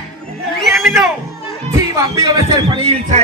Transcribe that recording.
You hear me now? T-Bag, big up yourself on the hillside.